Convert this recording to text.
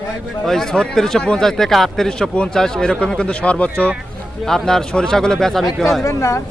ওই 3650 থেকে 3850 এরকমই কিন্তু সর্বোচ্চ আপনার সরিষাগুলো বেচা বিক্রি হয়।